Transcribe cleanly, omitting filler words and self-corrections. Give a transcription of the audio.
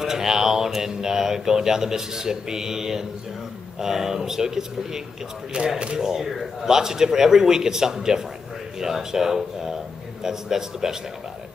Town and going down the Mississippi, and so it gets pretty out of control. Lots of different. Every week it's something different, you know. So that's the best thing about it.